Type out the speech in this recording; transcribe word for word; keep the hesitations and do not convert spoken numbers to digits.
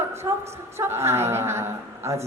ชอบชอบถ่ายไหมคะ อ่า